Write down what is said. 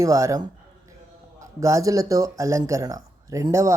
వారం గాజులతో అలంకరణ. రెండవ.